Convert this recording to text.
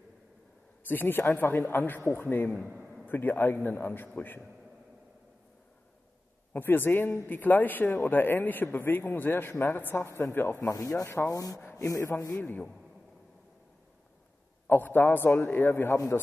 Sich nicht einfach in Anspruch nehmen für die eigenen Ansprüche. Und wir sehen die gleiche oder ähnliche Bewegung sehr schmerzhaft, wenn wir auf Maria schauen im Evangelium. Auch da soll er, wir haben das